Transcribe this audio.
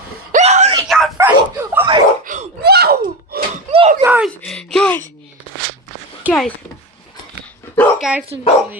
Oh my God, Freddy! Oh my God! Whoa! Whoa, guys! Guys! Guys! Guys,